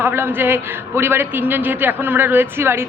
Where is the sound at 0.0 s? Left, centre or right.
Right.